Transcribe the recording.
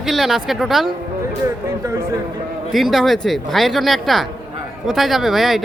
কিনলেন আজকে টোটাল? তিনটা হয়েছে। ভাইয়ের জন্য একটা। কোথায় যাবে ভাইয়া এটা?